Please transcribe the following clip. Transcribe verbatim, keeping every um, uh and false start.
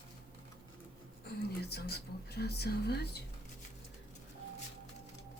Nie chcą współpracować.